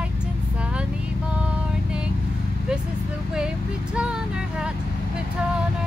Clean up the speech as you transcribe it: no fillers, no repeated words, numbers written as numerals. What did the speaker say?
And sunny morning. This is the way we put on our hat, put on our